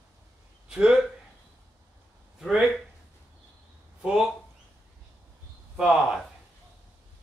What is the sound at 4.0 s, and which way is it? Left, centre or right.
Speech, centre.